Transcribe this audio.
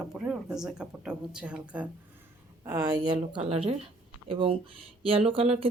কাপড়ের অর্গানজা কাপড়টা হচ্ছে হালকা ইয়েলো কালারের, এবং ইয়েলো কালার।